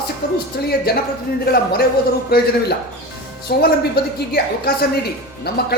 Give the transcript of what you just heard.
ಶಾಸಕರು, ಸ್ಥಳೀಯ ಜನಪ್ರತಿನಿಧಿಗಳ ಮೊರೆ ಹೋದರೂ ಪ್ರಯೋಜನವಿಲ್ಲ. ಸ್ವಾವಲಂಬಿ ಬದುಕಿಗೆ ಅವಕಾಶ ನೀಡಿ. ನಮ್ಮ.